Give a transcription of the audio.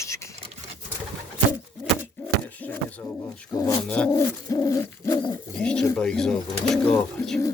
Jeszcze nie zaobrączkowane. Dziś trzeba ich zaobrączkować.